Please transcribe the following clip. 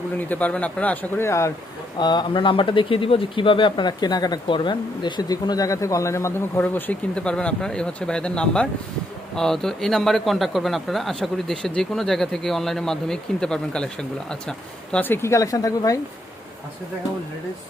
নিতে পারবেন আপনারা আশা করি। আর আমরা নাম্বারটা দেখিয়ে দিব যে কিভাবে আপনারা কেনাকাটা করবেন। দেশের যে কোনো জায়গা থেকে অনলাইনের মাধ্যমে ঘরে বসেই কিনতে পারবেন আপনারা। এই হচ্ছে ভাইদের নাম্বার। তো এই নাম্বারে কন্ট্যাক্ট করবেন আপনারা। আশা করি দেশের যে কোনো জায়গা থেকে অনলাইনের মাধ্যমে কিনতে পারবেন কালেকশনগুলো। আচ্ছা, তো আজকে কী কালেকশন থাকবে ভাই? আজকে দেখাবো লেডিস।